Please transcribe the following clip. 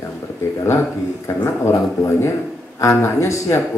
Yang berbeda lagi karena orang tuanya, anaknya siap.